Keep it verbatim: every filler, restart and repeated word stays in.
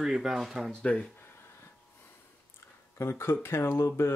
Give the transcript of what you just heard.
Valentine's Day. Gonna cook Ken a little bit.